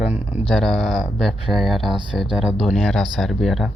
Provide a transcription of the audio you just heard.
যারা ব্যবসায়ীরা আছে, যারা ধনিয়ারা, সার্বিয়ারা।